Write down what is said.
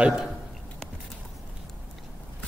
Type.